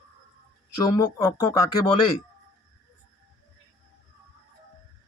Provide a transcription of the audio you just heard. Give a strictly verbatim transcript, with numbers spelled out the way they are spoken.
চৌম্বক অক্ষ কাকে বলে?